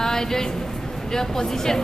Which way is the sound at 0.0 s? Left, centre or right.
Centre.